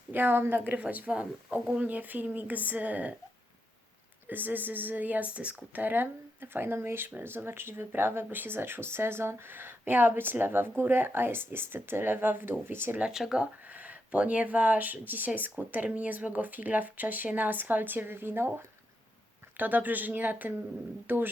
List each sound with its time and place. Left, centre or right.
0.1 s speech: right
4.3 s speech: right
13.0 s speech: centre
13.7 s speech: right
19.5 s speech: right